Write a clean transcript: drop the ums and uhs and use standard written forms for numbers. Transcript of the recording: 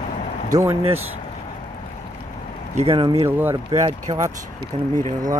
Doing this, you're going to meet a lot of bad cops. You're going to meet a lot.